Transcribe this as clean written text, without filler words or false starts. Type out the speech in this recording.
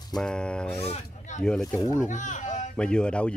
Mà vừa là chủ luôn, mà vừa đạo.